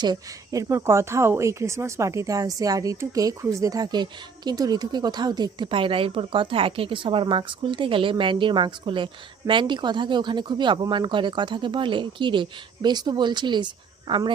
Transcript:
এরপর কথাও এই ক্রিসমাস পার্টিতে আসে আর ঋতুকে খুঁজতে থাকে, কিন্তু ঋতুকে কোথাও দেখতে পায় না। এরপর কথা একে একে সবার মাস্ক খুলতে গেলে ম্যান্ডির মাস্ক খোলে। ম্যান্ডি কথাকে ওখানে খুবই অপমান করে। কথাকে বলে, কি রে, বেশ তো বলছিলিস আমরা।